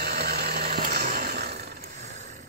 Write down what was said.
(no speech)